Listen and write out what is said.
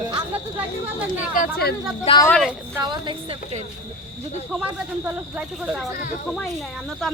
আমরা তো যাইতে পারলাম না। ঠিক আছে, দাওয়াত অ্যাকসেপ্টেড। যদি সময় পেতাম তাহলে যাইতে পারতাম, আমরা তো সময় নাই, আমরা তো।